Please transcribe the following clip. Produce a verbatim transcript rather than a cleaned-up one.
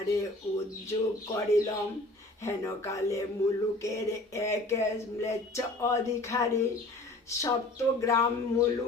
উদ্যোগ করিল। হেনকালে মুলুকের এক ম্লেচ্ছ অধিকারী সপ্তগ্রাম মুলুক।